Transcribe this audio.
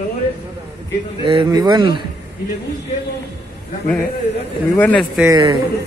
Mi buen.